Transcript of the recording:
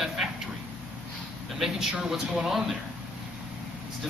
That factory and making sure what's going on there. It's